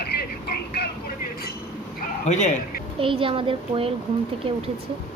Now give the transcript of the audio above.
হয়েছে। এই যে আমাদের কোয়েল ঘুম থেকে উঠেছে।